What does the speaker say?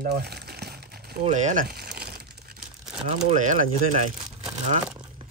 Đâu rồi? Bố lẻ nè. Đó, bố lẻ là như thế này. Đó.